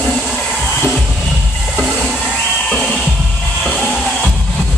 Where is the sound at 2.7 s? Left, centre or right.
Centre.